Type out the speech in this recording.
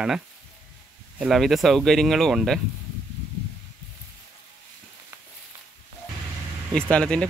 ആണ്. എല്ലാവിധ സൗകര്യങ്ങളും ഉണ്ട്. ഈ സ്ഥലത്തിന്റെ